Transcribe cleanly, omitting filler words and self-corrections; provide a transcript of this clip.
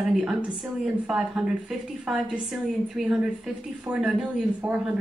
Undecillion 555 decillion 354 nonillion 400.